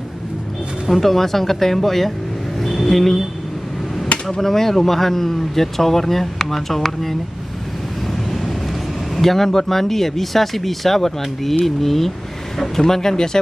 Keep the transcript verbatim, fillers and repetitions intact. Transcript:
Untuk masang ke tembok ya. Ini apa namanya, rumahan jet showernya, rumahan showernya ini. Jangan buat mandi ya, bisa sih, bisa buat mandi ini. Cuman kan biasanya.